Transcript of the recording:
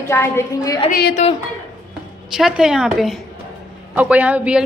क्या है देखेंगे। अरे ये तो छत है यहाँ पे, और कोई यहाँ पे बियर।